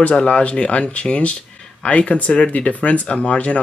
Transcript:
Are largely unchanged. I considered the difference a margin of